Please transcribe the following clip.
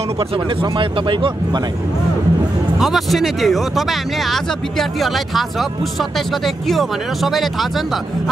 आउनुपर्छ भन्ने समय तपाईँको भनाइ। अवश्य नै त्यही हो। तपाईँ हामीले आज विद्यार्थीहरूलाई थाहा छ पुस 27 गते के हो भनेर सबैलाई थाहा छ नि त।